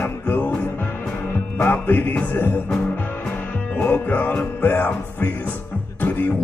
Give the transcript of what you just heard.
I'm going, my baby's there. Walk on to Memphis to the.